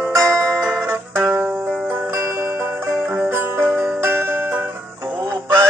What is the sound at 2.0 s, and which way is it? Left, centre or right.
Music, right.